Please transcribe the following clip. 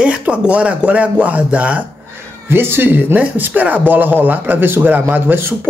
Certo agora é aguardar, ver se, né, esperar a bola rolar para ver se o gramado vai suportar.